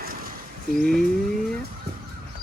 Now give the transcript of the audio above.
એ.